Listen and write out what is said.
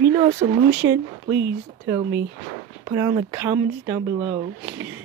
You know a solution, please tell me. Put on the comments down below.